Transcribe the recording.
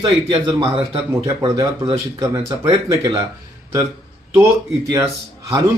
इतिहास जर महाराष्ट्रात मोठ्या पडद्यावर प्रदर्शित करण्याचा प्रयत्न केला तर तो इतिहास हाणून.